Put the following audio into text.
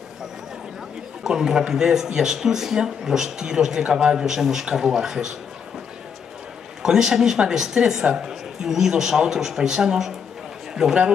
Con rapidez y astucia los tiros de caballos en los carruajes. Con esa misma destreza y unidos a otros paisanos, lograron.